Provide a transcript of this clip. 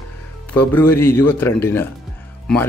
ഫെബ്രുവരി 22-ന്.